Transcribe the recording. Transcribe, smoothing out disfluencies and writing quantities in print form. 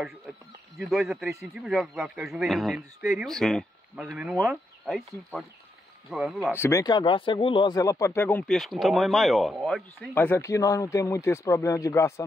De 2 a 3 centímetros, já vai ficar juvenil dentro desse período, né? Mais ou menos um ano, aí sim pode jogar no lago. Se bem que a garça é gulosa, ela pode pegar um peixe com tamanho maior. Pode, sim. Mas aqui nós não temos muito esse problema de garça.